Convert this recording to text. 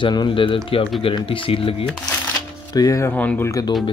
Genuine leather की आपकी guarantee seal लगी है। तो ये है हॉर्नबुल के दो।